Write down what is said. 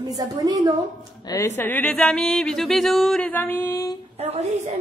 Mes abonnés, non? Allez, salut les amis, bisous bisous les amis. Alors les amis.